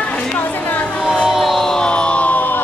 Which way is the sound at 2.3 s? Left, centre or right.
Left.